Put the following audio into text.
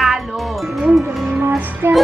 Talo. Yun, Master.